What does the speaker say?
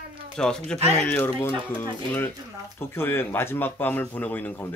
자, 송재 패밀리 여러분, 오늘 도쿄 여행 마지막 밤을 보내고 있는 가운데.